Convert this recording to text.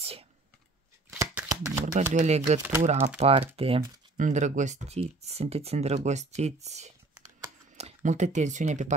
E vorba de o legătură aparte. Îndrăgostiți, sunteți îndrăgostiți. Multă tensiune pe